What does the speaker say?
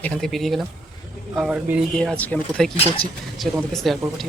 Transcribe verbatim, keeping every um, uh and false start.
এখান থেকে বেরিয়ে গেলাম। আর বেরিয়ে গিয়ে আজকে আমি কোথায় কী করছি সেটা তোমাদেরকে শেয়ার করবো, ঠিক।